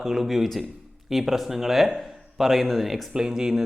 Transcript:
ഉപയോഗിച്ച് ഈ പ്രശ്നങ്ങളെ പറയുന്നതിന്, എക്സ്പ്ലെയിൻ ചെയ്യുന്നതിന്.